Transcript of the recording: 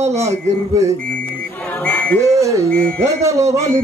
Kejo.